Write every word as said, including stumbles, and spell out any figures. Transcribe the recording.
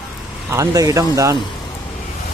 அந்த இடம்தான்.